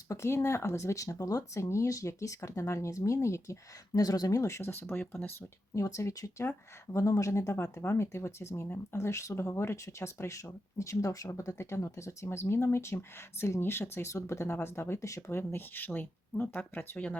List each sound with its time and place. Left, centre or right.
0.1 s speech: left
4.7 s speech: left
5.7 s speech: left
15.5 s speech: left